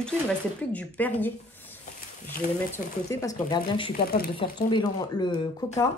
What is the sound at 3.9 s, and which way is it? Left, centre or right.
Speech, left.